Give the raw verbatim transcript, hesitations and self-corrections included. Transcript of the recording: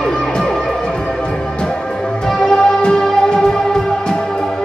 (no speech)